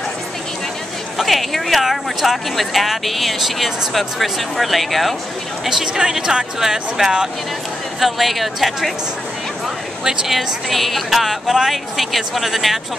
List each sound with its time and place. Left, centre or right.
1.1 s speech: centre
5.7 s speech: centre
10.0 s speech: centre